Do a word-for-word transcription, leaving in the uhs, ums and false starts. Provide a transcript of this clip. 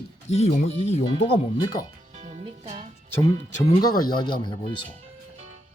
이게 용, 이게 용도가 뭡니까? 뭡니까? 전, 전문가가 이야기하면 해보이소.